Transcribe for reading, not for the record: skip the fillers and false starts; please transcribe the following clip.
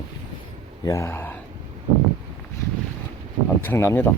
이야, 엄청납니다.